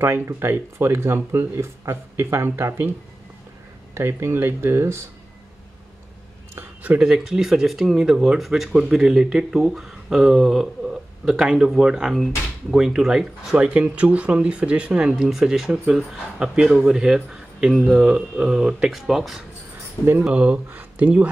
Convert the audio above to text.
Trying to type. For example, if I'm typing like this, so it is actually suggesting me the words which could be related to the kind of word I'm going to write. So I can choose from the suggestion, and the suggestions will appear over here in the text box. Then you